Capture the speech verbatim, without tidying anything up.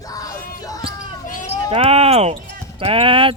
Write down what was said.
เก้าแปด